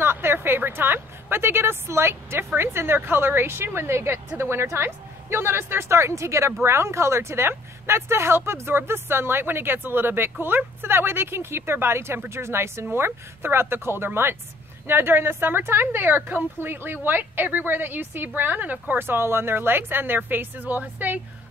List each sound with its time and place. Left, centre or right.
0.0 s a woman's voice: right